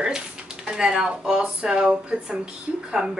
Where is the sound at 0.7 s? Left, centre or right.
Centre.